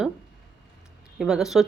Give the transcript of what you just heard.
हे बघा, स्वच्छ.